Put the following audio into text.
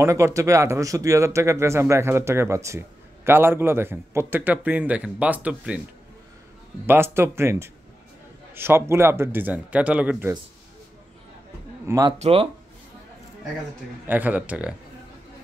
মনে করতে হবে 1800 2000 টাকার ড্রেস আমরা 1000 টাকায় পাচ্ছি। কালারগুলো দেখেন, প্রত্যেকটা প্রিন্ট দেখেন, বাস্তব প্রিন্ট, বাস্তব প্রিন্ট, সবগুলো আপডেট ডিজাইন, ক্যাটালগের ড্রেস মাত্র 1000 টাকা। 1000 টাকায়।